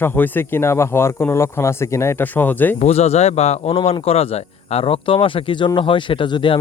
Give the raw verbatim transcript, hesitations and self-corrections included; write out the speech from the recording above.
হয়েছে কিনা বা হওয়ার কোনো লক্ষণ আছে কিনা এটা সহজেই বোঝা যায় বা অনুমান করা যায়। আর রক্ত আমাশা কি জন্য হয় সেটা যদি আমি